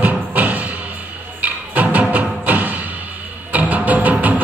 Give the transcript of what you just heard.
(no speech)